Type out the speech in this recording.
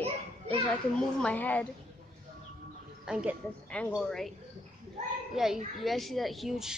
If I can move my head and get this angle right. Yeah, you guys see that huge